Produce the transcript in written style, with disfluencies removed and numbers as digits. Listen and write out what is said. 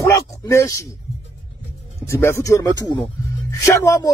Block Nation. Nti mɛfotuo no matu no hwɛ no ama.